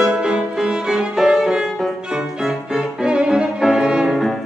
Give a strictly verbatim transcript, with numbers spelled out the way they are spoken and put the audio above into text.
(no speech)